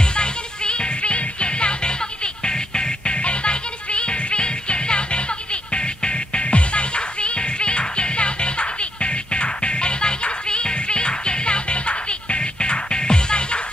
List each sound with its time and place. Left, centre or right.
0.0 s music: left